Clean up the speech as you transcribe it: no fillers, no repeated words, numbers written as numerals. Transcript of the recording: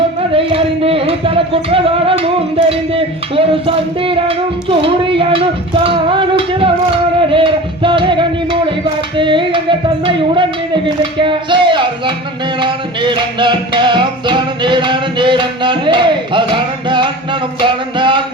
சொன்னதை அறிந்து தலக்குற்றவாளமும் தெரிந்து ஒரு சந்திரனும் சூரியனும் தானும் சிலமான நேரம் தலைகனி மூளை பார்த்து எங்க தன்மையுடன் நினை விதைக்க.